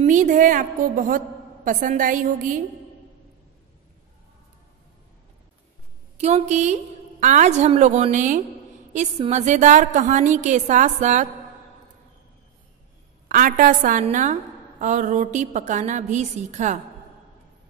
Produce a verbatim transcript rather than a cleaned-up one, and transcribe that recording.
उम्मीद है आपको बहुत पसंद आई होगी, क्योंकि आज हम लोगों ने इस मज़ेदार कहानी के साथ साथ आटा सानना और रोटी पकाना भी सीखा।